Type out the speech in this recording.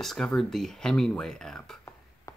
Discovered the Hemingway app.